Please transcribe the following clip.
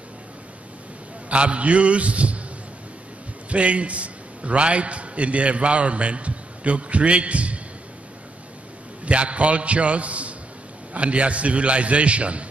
have used things right in the environment to create their cultures and their civilization.